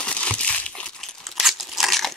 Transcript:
(no speech)